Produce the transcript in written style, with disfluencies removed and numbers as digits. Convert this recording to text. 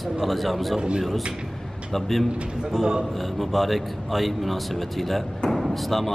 Alacağımıza umuyoruz. Rabbim bu mübarek ay münasebetiyle İslam